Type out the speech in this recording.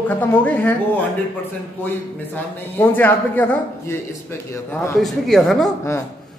खत्म हो गए हैं? वो 100% कोई निशान नहीं है। कौन से हाथ पे किया था? ये इस पे किया था। हाँ, तो इस पे किया था ना। हाँ।